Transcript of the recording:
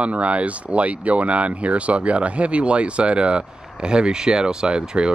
Sunrise light going on here, so I've got a heavy light side, a heavy shadow side of the trailer.